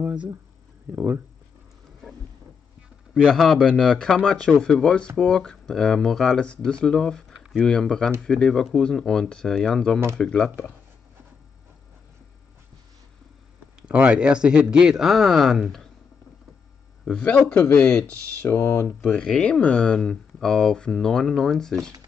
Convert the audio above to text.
Jawohl. Wir haben Camacho für Wolfsburg, Morales Düsseldorf, Julian Brandt für Leverkusen und Yann Sommer für Gladbach. Alright, erster Hit geht an Veljkovic und Bremen auf 99.